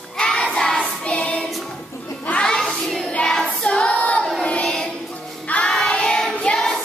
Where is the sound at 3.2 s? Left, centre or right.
Centre.